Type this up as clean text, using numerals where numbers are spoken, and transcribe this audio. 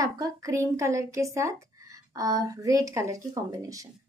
आपका cream colour के साथ रेड कलर की कॉम्बिनेशन।